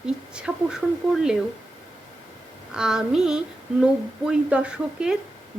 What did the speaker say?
ইচ্ছা পোষণ করলেও আমি 90 দশকের।